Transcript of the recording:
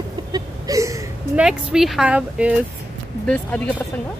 Next we have is this Adhika Prasanga.